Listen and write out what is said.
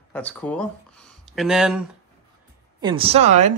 That's cool. And then inside,